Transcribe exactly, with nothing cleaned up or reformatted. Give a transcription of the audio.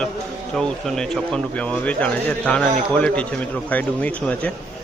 ચૌદસો ને છપ્પન રૂપિયામાં વેચાણ છે. ધાણાની ક્વોલિટી છે મિત્રો, ફાયદું મિક્સમાં છે.